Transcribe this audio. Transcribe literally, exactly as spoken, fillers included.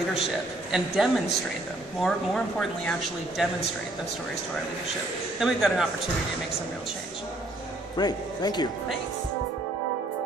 Leadership and demonstrate them, more, more importantly, actually demonstrate those stories to our leadership, then we've got an opportunity to make some real change. Great, thank you. Thanks.